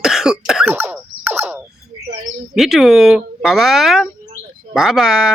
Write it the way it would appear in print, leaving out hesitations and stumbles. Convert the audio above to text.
মিঠু বাবা বাবা।